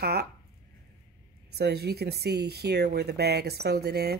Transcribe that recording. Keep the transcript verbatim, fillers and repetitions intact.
Top. So as you can see here where the bag is folded in.